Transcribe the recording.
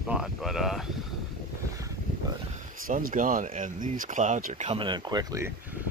Spot, but sun's gone and these clouds are coming in quickly.